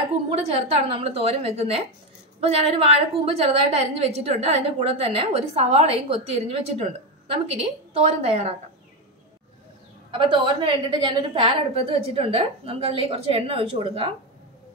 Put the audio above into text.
വാഴക്കൂമ്പൂടെ ചേർത്താണ് നമ്മൾ തോരൻ വെക്കുന്നത്. അപ്പോൾ ഞാനൊരു വാഴക്കൂമ്പ് ചെറുതായിട്ട് അരിഞ്ഞ് വെച്ചിട്ടുണ്ട്. അതിന്റെ കൂടെ തന്നെ ഒരു സവാളയും കൊത്തി അരിഞ്ഞ് വെച്ചിട്ടുണ്ട്. നമുക്കിനി തോരൻ തയ്യാറാക്കാം. അപ്പോൾ തോരന് വേണ്ടിയിട്ട് ഞാനൊരു പാൻ അടുപ്പത്ത് വെച്ചിട്ടുണ്ട്. നമുക്കതിലേക്ക് കുറച്ച് എണ്ണ ഒഴിച്ചു കൊടുക്കാം.